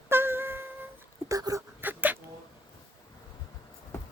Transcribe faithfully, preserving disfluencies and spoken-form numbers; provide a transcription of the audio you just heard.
오빠, 오빠 보러 갈까?